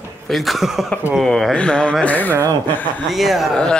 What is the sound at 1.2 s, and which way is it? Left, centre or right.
Speech, centre.